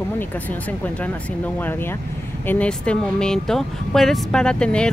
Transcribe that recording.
Comunicación se encuentran haciendo guardia en este momento, pues para tener